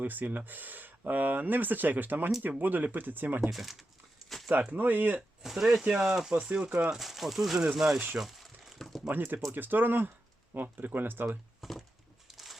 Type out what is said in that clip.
Сильно. Не вистачає, коротше, там магнітів, буду ліпити ці магніти. Так, ну і третя посилка. О, тут вже не знаю що. Магніти поки в сторону. О, прикольно стали.